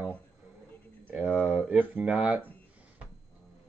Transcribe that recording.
If not,